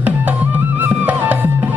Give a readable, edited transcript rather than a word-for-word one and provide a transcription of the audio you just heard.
(no speech)